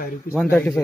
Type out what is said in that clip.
135.